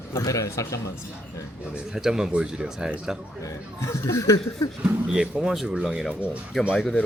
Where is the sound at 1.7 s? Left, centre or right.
Centre.